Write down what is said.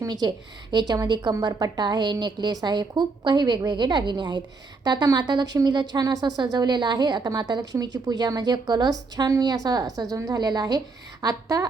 लक्ष्मीचे याच्यामध्ये कंबरपट्टा आहे, नेकलेस आहे, खूप काही वेगवेगळे दागिने आहेत. तर आता माता लक्ष्मीला छान असं सजवलेलं आहे. आता माता लक्ष्मीची पूजा म्हणजे कलश छान मी असा सजवून झालेला आहे. आत्ता.